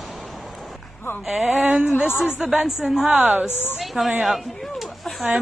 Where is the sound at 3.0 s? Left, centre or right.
Right.